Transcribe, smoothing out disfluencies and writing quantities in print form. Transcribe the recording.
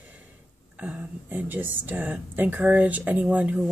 And just encourage anyone who